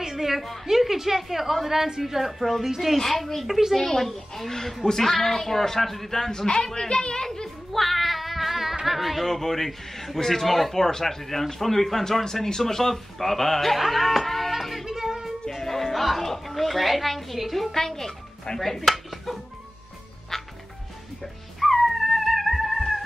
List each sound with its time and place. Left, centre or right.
0.0 s a sound: centre
0.7 s a woman's voice: centre
3.0 s a woman's voice: centre
3.7 s a man's voice: centre
6.4 s a man's voice: left
7.2 s a sound: centre
8.8 s music: centre
9.2 s a man's voice: centre
13.7 s music: centre
14.9 s music: centre
15.5 s a woman's voice: centre
17.7 s a man's voice: centre
21.2 s music: centre